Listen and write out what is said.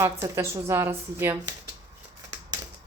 Це те, що зараз є.